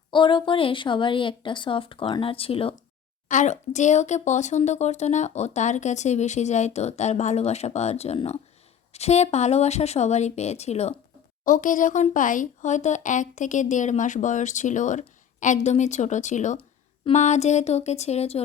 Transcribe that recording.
ওর ওপরে সবারই একটা সফট কর্নার ছিল। আর যে ওকে পছন্দ করতো না, ও তার কাছে বেশি যাইতো তার ভালোবাসা পাওয়ার জন্য। সে ভালোবাসা সবারই পেয়েছিল। ওকে যখন পাই হয়তো 1 থেকে 1.5 মাস বয়স ছিল ওর, একদমই ছোট ছিল। মা যেহেতু ওকে ছেড়ে চলে।